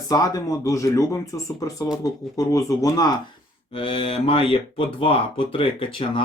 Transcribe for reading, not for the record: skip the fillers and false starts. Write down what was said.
Садимо, дуже любимо цю суперсолодку кукурузу. Вона має по два, по три качана.